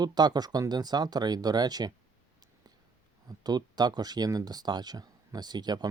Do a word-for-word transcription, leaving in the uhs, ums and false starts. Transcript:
Тут також конденсатори, і, до речі, тут також є недостача, наскільки я пам'ятаю.